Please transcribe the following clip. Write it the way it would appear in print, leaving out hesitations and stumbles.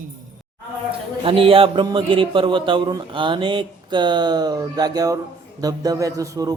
आणि या ब्रह्मगिरी पर्वतावरून अनेक जाग्यावर धबधब्याचं स्वरूप.